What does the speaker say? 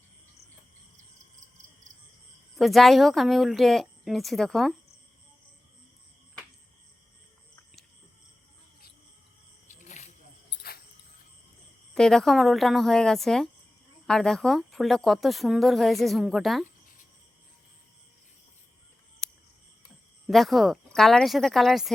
তো যাই হোক, আমি উল্টে নিচ্ছি দেখো। তো এই দেখো আমার উল্টানো হয়ে গেছে। আর দেখো ফুলটা কত সুন্দর হয়েছে ঝুমকোটা। দেখো কালারের সাথে কালার।